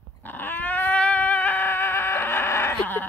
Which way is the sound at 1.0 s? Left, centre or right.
Left.